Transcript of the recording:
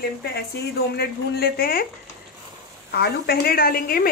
Flame पे ऐसे ही 2 minute भून लेते हैं। आलू पहले डालेंगे।